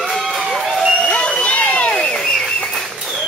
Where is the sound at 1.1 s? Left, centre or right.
Left.